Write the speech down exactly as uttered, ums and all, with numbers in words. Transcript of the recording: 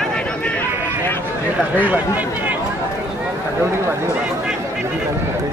ତାଙ୍କ ବି ବାଜିଛି, ତାଙ୍କର ଟିକେ ବାଜିଗଲା।